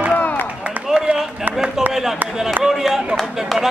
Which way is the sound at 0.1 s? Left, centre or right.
Left.